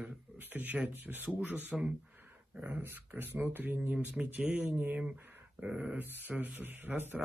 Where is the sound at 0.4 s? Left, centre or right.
Right.